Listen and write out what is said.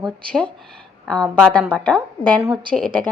হচ্ছে বাদাম বাটা। দেন হচ্ছে এটাকে।